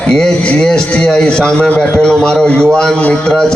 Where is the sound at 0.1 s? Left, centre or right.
Centre.